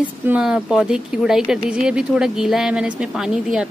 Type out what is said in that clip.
इस पौधे की गुड़ाई कर दीजिए, अभी थोड़ा गीला है, मैंने इसमें पानी दिया।